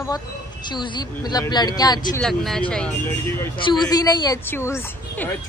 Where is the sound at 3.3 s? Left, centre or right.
Centre.